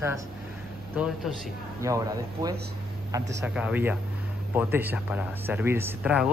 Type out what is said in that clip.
Todo esto sí. Y ahora después, antes acá había botellas para servirse tragos.